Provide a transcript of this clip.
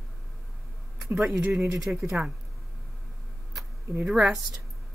But you do need to take your time. You need to rest.